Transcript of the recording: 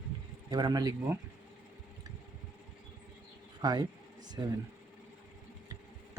এবার আমরা লিখব 5 7।